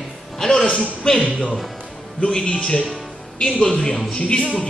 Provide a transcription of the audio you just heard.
Allora su quello lui dice: incontriamoci, discutiamo.